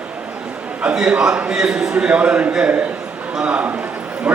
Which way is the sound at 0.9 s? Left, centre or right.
Centre.